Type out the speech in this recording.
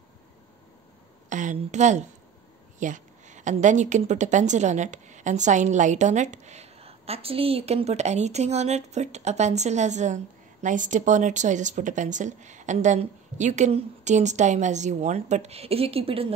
and 12. Yeah. And then you can put a pencil on it and sign light on it. Actually, you can put anything on it, but a pencil has a nice tip on it, so I just put a pencil. And then you can change time as you want, but if you keep it in the